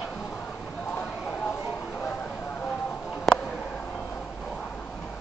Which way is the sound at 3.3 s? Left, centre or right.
Centre.